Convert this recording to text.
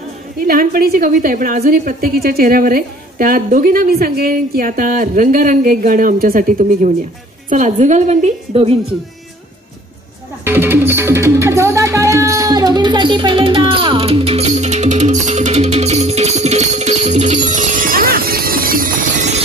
ही लहानपणीची कविता आहे, पण अजूनही प्रत्येकीच्या चेहऱ्यावर आहे. त्या दोघींना मी सांगेन की आता रंगारंग एक गाणं आमच्यासाठी तुम्ही घेऊन या. चला, जुगलबंदी दोघींची. जोरदार टाळ्या दोघींसाठी पहिल्यांदा.